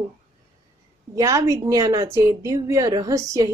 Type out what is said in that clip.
या विज्ञानाचे दिव्य रहस्यही.